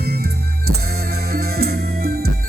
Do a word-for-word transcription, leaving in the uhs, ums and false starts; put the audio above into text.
(no speech)